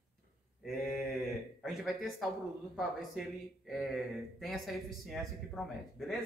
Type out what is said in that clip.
A gente vai testar o produto para ver se ele tem essa eficiência que promete, beleza?